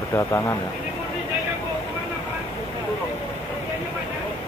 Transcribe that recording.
Berdatangan ya.